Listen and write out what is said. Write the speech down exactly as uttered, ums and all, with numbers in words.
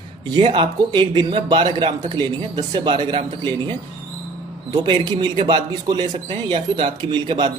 ये आपको एक दिन में बारह ग्राम तक लेनी है, दस से बारह ग्राम तक लेनी है। दोपहर की मील के बाद भी इसको ले सकते हैं या फिर रात की मील के बाद।